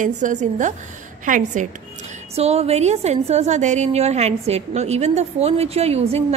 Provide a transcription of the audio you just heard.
Sensors in the handset. So various sensors are there in your handset. Now even the phone which you are using